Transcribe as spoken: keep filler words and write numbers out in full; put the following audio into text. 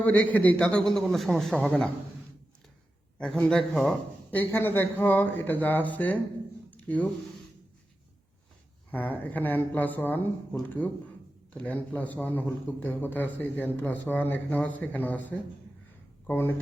রেখে দিই, তাতেও কিন্তু কোনো সমস্যা হবে না। এখন দেখো, এইখানে দেখো, এটা যা আছে কিউব, হ্যাঁ, এখানে n plus one whole cube। তাহলে n plus one whole cube দেখো কোথায় আছে? এই যে N plus one এখানেও আছে, এখানেও আছে, কমন।